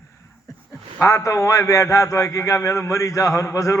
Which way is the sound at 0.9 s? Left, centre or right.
Left.